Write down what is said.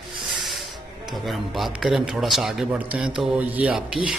तो अगर हम बात करें, हम थोड़ा सा आगे बढ़ते हैं तो ये आपकी।